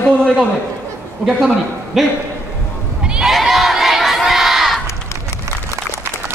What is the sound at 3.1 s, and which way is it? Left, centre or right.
Crowd, centre.